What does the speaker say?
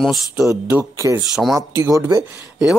সমস্ত দুঃখের সমাপ্তি ঘটবে। এবং